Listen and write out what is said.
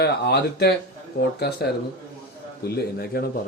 ആദ്യത്തെ പോഡ്കാസ്റ്റ് ആയിരുന്നു. പുല്ല് എന്നൊക്കെയാണ്.